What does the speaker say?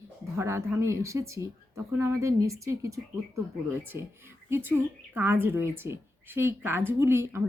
ধরাধামে এসেছি, তখন আমাদের নিশ্চয়ই কিছু কর্তব্য রয়েছে, কিছু কাজ রয়েছে। সেই কাজগুলি আমরা।